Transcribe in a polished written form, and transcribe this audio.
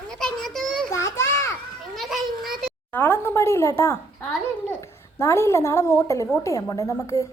നാളെ അംഗൻവാടി ഇല്ല കേട്ടാ. നാളെ ഇല്ല, നാളെ വോട്ടല്ലേ, വോട്ട് ചെയ്യാൻ പോണ്ടേ നമുക്ക്.